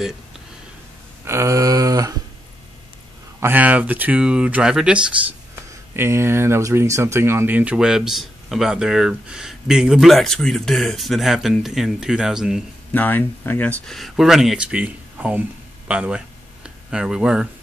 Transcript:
It. I have the two driver discs, and I was reading something on the interwebs about there being the black screen of death that happened in 2009, I guess. We're running XP home, by the way. Or we were.